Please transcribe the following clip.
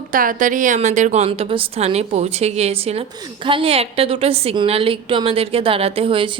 তাড়াতাড়ি আমাদের গন্তব্যস্থানে পৌঁছে গিয়েছিলাম। খালি একটা দুটো সিগনালে একটু আমাদেরকে দাঁড়াতে হয়েছে।